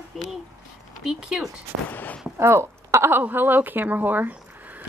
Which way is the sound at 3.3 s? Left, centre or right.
Right.